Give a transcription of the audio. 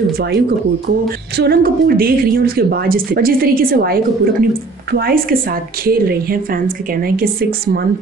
वायु कपूर को सोनम कपूर देख रही हैं और उसके बाद जिस तरीके से वायु कपूर अपने टॉयज के साथ खेल रही हैं, फैंस का कहना है कि 6 मंथ।